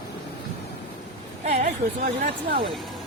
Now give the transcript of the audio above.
Aspetta, sto facendo un attimo una volta.